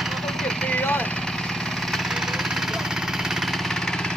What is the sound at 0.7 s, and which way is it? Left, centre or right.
Vehicle, left.